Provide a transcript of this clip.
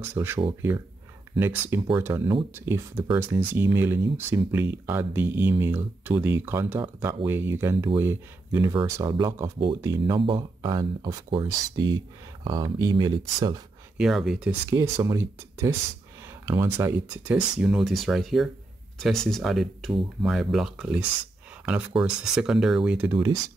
They'll show up here. Next important note, if the person is emailing you, simply add the email to the contact. That way you can do a universal block of both the number and of course the email itself. Here I have a test case, so I'm going to hit test, and once I hit test, you notice right here, test is added to my block list. And of course, the secondary way to do this,